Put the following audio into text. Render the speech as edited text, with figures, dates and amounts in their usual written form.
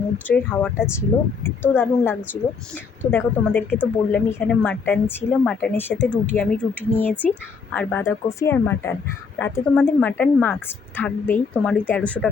সমুদ্রের হাওয়াটা ছিল, এত দারুণ লাগছিল। তো দেখো, তোমাদেরকে তো বললাম এখানে মাটন ছিল, মাটনের সাথে রুটি, আমি রুটি নিয়েছি আর বাঁধাকপি আর মাটন। রাতে তোমাদের মাটন মাস্ট থাকবেই, তোমার ওই 1300 টাকা।